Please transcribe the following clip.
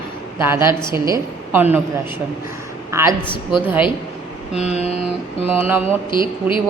দাদার ছেলের অন্নপ্রাশন। আজ বোধহয় মোটামুটি 20।